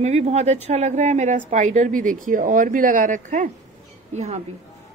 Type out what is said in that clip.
में भी बहुत अच्छा लग रहा है। मेरा स्पाइडर भी देखिए और भी लगा रखा है यहाँ भी।